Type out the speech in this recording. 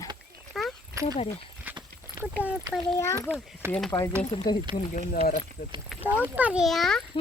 काय पर्या? कुठे आहे पर्या? शेण पाहिजे असेल तर इथून घेऊन जा रस्त्यातून. तो पर्या.